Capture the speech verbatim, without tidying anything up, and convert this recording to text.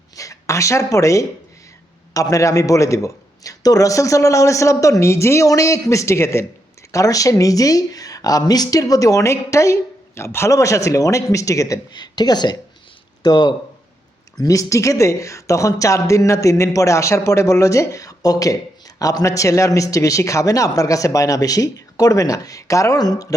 আসার পরে আপনারা আমি বলে দিব। তো রসুল সাল্লাহ সাল্লাম তো নিজেই অনেক মিষ্টি খেতেন, কারণ সে নিজেই মিষ্টির প্রতি অনেকটাই ভালোবাসা ছিল, অনেক মিষ্টি খেতেন, ঠিক আছে। তো মিষ্টি খেতে তখন চার দিন না তিন দিন পরে আসার পরে বলল যে ওকে, আপনার ছেলে আর মিষ্টি বেশি খাবে না, আপনার কাছে বায়না বেশি করবে না, কারণ।